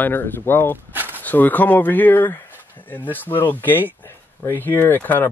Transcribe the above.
Liner as well. So we come over here, and this little gate right here, it kind of